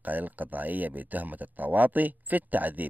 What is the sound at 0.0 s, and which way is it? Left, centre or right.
Speech, right.